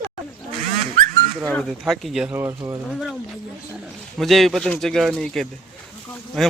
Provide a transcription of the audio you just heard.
મિત્રો, આ બધા થાકી ગયા સવાર સવાર. મજા આવી પતંગ ચગાવવાની, કહી દે.